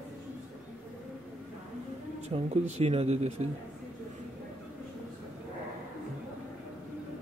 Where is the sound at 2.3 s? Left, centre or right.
Right.